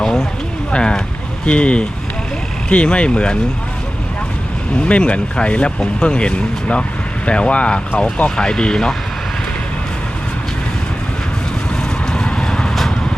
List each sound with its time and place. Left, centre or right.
0.0 s a sound: centre
0.7 s speech: centre
4.9 s speech: left
12.1 s vehicle: centre